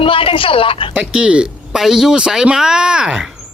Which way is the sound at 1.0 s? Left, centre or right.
Right.